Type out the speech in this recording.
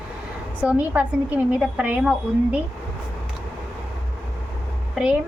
So మీ పర్సన్కి మీ మీద ప్రేమ ఉంది. ప్రేమ.